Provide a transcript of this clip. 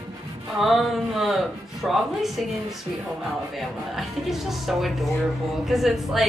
Probably singing Sweet Home Alabama. I think it's just so adorable because it's like